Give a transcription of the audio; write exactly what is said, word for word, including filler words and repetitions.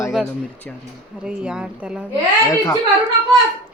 मिरची आणि अरे यार, त्याला. मिरची भरू नकोस.